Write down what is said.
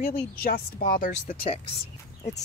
Really just bothers the ticks. It's